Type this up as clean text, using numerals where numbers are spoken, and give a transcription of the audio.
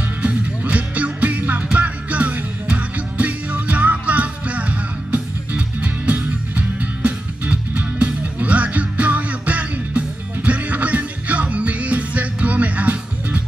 Well, if you be my bodyguard, I could be your long lost pal. Well, I could call you Betty, Betty, when you call me, said call me out.